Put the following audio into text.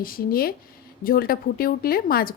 মিশিয়ে নিয়ে ঝোলটা ফুটে উঠলে মাছ।